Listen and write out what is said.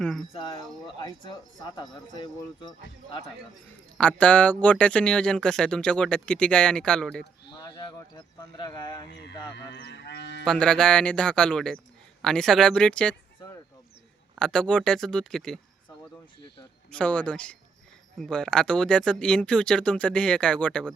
हिचा आईचं 7,000चं आहे, वळूचं 8,000चं. आता गोट्याचं नियोजन कसं आहे? तुमच्या गोट्यात किती गाय आणि कालवड आहेत? माझ्या गोठ्यात 15 गाय आणि 10 कालवडी. 15 गाय आणि 10 कालवड आहेत आणि सगळ्या ब्रीडचे आहेत? सगळे टॉप. आता गोट्याचं दूध किती? 225 लिटर. 225. बरं, आता उद्याचं इन फ्युचर तुमचं ध्येय काय गोट्याबद्दल?